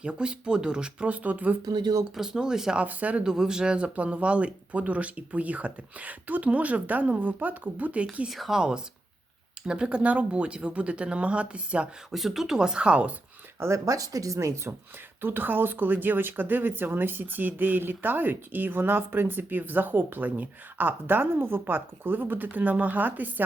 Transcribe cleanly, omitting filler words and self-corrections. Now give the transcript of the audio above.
Якусь подорож. Просто от ви в понеділок проснулися, а в середу ви вже запланували подорож і поїхати. Тут може в даному випадку бути якийсь хаос. Наприклад, на роботі ви будете намагатися, ось отут у вас хаос, але бачите різницю? Тут хаос, коли дівчинка дивиться, вони всі ці ідеї літають, і вона, в принципі, в захопленні. А в даному випадку, коли ви будете намагатися